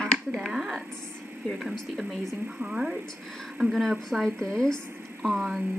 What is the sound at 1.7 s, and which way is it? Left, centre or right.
Speech, centre.